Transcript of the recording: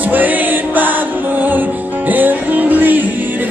Swayed by the moon and bleeding.